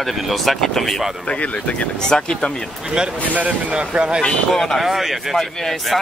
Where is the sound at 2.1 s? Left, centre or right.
Centre.